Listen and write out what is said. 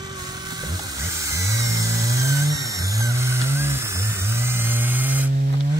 (no speech)